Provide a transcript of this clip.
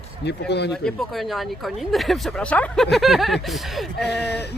Niepokonani Konin. Niepokonani Konin, przepraszam.